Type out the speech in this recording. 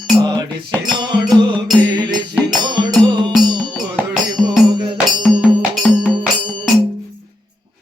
ಆಡಿಸಿ ನೋಡು, ಬೀಳಿಸಿ ನೋಡು, ಉರುಳಿ ಹೋಗದು.